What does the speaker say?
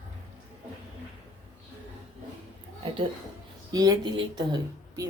একটা ইয়ে দিলেই তো হয়।